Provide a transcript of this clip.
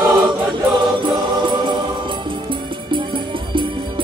Ndogo.